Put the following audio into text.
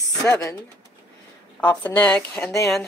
7 off the neck, and then